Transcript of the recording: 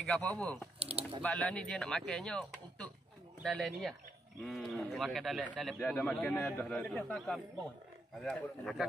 Gapo pun. Sebab lah ni dia nak makannya untuk dalam ni lah. Makan dalam Dia ada makanan dah tu.